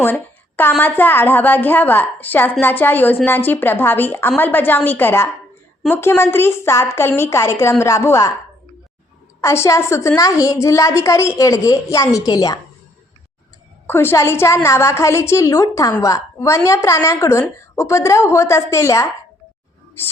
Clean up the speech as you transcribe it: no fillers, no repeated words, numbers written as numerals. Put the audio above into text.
कामाचा आढावा घ्यावा, शासनाच्या योजनांची प्रभावी अंमलबजावणी करा, मुख्यमंत्री सात कलमी कार्यक्रम राबवा, अशा सूचनाही जिल्हाधिकारी येडगे यांनी केल्या. खुशालीच्या नावाखालीची लूट थांबवा, वन्य प्राण्यांकडून उपद्रव होत असलेल्या.